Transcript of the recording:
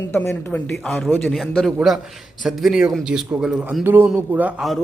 వంతమైనటువంటి ఆ రోజుని అందరూ కూడా సద్వినియోగం చేసుకోగలరు. అందులోనూ కూడా ఆ